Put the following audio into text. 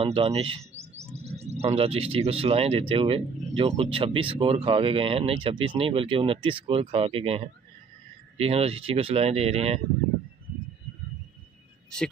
दानिश हमजा चिश्ती को सलाहें देते हुए, जो खुद 26 स्कोर खा के गए हैं, नहीं 26 नहीं बल्कि 29 स्कोर खा के गए हैं। ये हमजा चिश्ती को सलाहें दे रहे हैं।